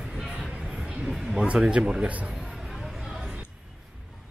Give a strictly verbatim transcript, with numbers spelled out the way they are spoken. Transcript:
뭔 소린지 모르겠어.